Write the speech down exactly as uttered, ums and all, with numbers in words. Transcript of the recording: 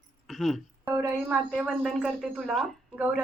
हं. गौराई माते, वंदन करते तुला. गौराई.